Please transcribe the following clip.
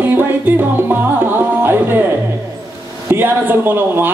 వైతివమ్మా. అయితే టిఆర్ఎస్ మనం.